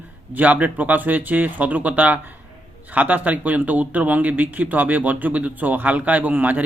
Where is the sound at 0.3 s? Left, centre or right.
Right.